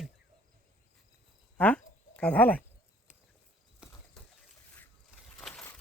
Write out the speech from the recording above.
हा का झालाय?